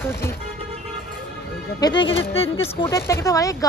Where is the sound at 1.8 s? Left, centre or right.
Centre.